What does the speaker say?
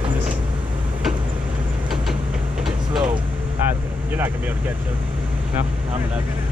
Just slow. You're not going to be able to catch up. No. I'm going to.